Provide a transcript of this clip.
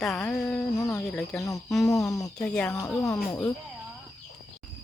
Ta nó nói lại cho nó mua một cho già họ ư họ một ư.